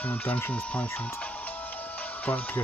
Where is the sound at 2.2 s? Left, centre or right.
Left.